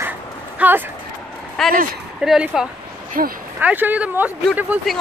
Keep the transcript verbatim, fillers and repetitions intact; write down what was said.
House, and it's really far. I'll show you the most beautiful thing.